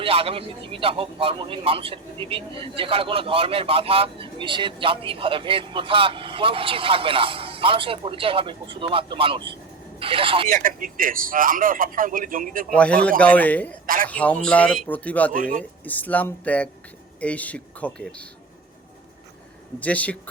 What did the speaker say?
আগামী পৃথিবীটা হোক ধর্মহীন মানুষের পৃথিবী, যেখানে কোনো ধর্মের বাধা নিষেধ, জাতি ভেদ, প্রথা কোনো কিছুই থাকবে না। মানুষের পরিচয় হবে শুধুমাত্র মানুষ। এটা সবই একটা বিদ্বেষ। আমরা সবসময় বলি জঙ্গিদের কোনো ধর্ম হয় না। পহেলগাঁওয়ে তারা কিন্তু হামলার সেই প্রতিবাদে ইসলাম ত্যাগ এই শিক্ষকের। যে শিক্ষক।